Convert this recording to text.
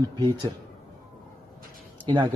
Fetur. Ina.